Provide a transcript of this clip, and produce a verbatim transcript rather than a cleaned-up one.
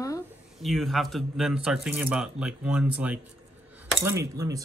You have to then start thinking about like ones like, let me let me.